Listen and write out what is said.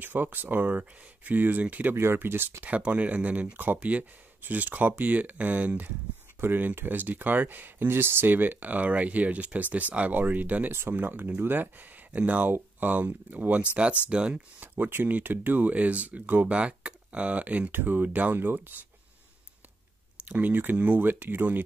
Fox, or if you're using TWRP, just tap on it and then copy it. So just copy it and put it into SD card and just save it right here. Just press this. I've already done it, so I'm not going to do that. And now once that's done, what you need to do is go back into downloads. I mean, you can move it, you don't need